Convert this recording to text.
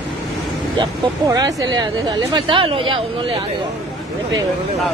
Ya por ese le faltaba lo ya o no le ande. Le pegó.